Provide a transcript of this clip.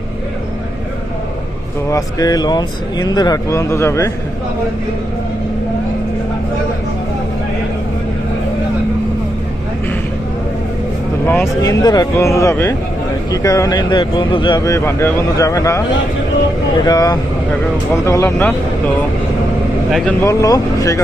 তো আজকে লঞ্চ ইন্দেরহাট পর্যন্ত যাবে। তো লঞ্চ ইন্দেরহাট পর্যন্ত যাবে। কি কারণে ইন্দেরহাট পর্যন্ত যাবে, ভান্ডিয়া পর্যন্ত যাবে না, এটা বলতে পারলাম না। তো একজন বললো সেই।